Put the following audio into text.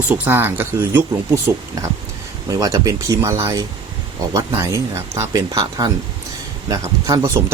สุขสร้างก็คือยุคหลวงปู่สุขนะครับ ไม่ว่าจะเป็นพิมพ์อะไร ออกวัดไหนนะครับ ถ้าเป็นพระท่าน นะครับ ท่านผสม